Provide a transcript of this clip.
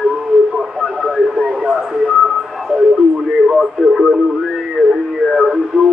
73 51, tous les votes renouvelés, et puis vous.